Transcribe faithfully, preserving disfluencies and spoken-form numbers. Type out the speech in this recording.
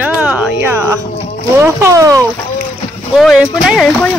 Ya, ya. Oh. Oh, handphone ayah, handphone ayah.